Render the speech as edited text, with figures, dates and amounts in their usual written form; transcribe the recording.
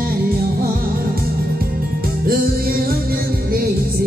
후회 없는 내 인생.